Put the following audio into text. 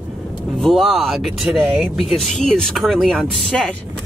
vlog today because he is currently on set.